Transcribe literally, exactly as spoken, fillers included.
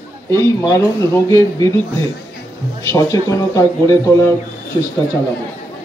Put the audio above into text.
এই মারণ রোগের বিরুদ্ধে সচেতনতা গড়ে তোলার চেষ্টা চালাবো।